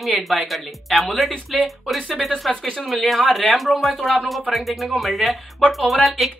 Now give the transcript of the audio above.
8 bye कर ले। AMOLED display और इससे बेहतर स्पेसिफिकेशन मिल रहे हैं। हाँ, RAM ROM wise थोड़ा आप लोगों को फर्क देखने को मिल रहा है, बट ओवरऑल एक